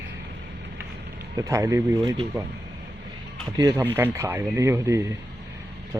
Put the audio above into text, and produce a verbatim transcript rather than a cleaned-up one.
จะถ่ายรีวิวให้ดูก่อนก่อนที่จะทำการขายวันนี้พอดี จะ